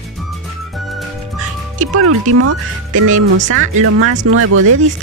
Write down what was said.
Y por último tenemos a lo más nuevo de